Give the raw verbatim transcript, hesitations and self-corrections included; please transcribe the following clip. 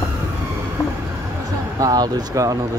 That Aldi's got another.